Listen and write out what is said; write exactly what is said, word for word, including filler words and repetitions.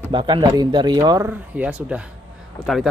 Bahkan dari interior ya sudah totalitas.